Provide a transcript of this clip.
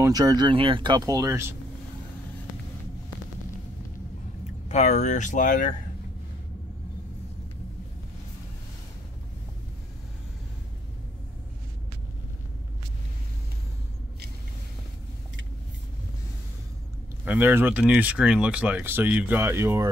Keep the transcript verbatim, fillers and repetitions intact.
Phone charger in here, cup holders, power rear slider. And there's what the new screen looks like. So you've got your